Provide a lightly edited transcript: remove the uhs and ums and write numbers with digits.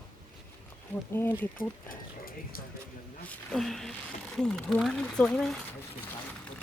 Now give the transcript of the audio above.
ข้าวโพดนี่พี่พุทธ นี่หัวมันสวยไหม